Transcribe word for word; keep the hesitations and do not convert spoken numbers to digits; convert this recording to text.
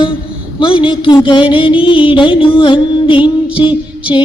మనకు ఘన నీడను అందించే.